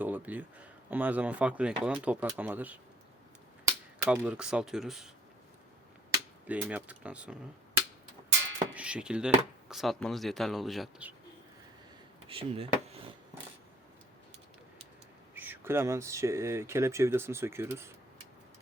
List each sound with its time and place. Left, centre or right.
0.0 s speech: centre
6.5 s speech: centre
8.7 s speech: centre
12.3 s a sound: right
15.4 s speech: centre